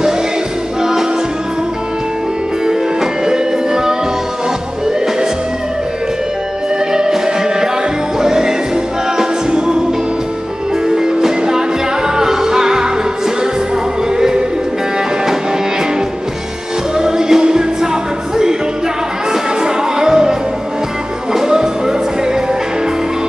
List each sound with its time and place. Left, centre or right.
2.6 s music: centre
6.9 s music: centre
10.9 s music: centre
14.1 s music: centre
17.0 s music: centre
19.6 s music: centre